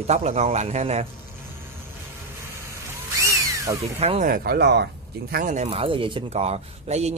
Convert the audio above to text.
Tóc là ngon lành ha anh em. Còn chuyện thắng khỏi lo, chuyện thắng anh em mở rồi về xin cò lấy với.